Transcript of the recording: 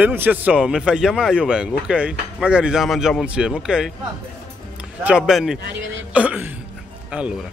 Se non c'è so, mi fai chiamare, io vengo, ok? Magari se la mangiamo insieme, ok? Va bene. Ciao Benny. Arrivederci. Allora.